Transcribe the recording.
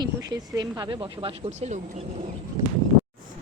কিন্তু সেই সেমভাবে বসবাস করছে লোকজন।